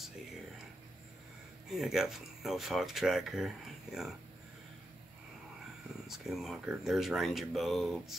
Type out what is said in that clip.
See here. Yeah, I got no Fox Tracker. Yeah. Schoonmaker. There's Ranger Bolts.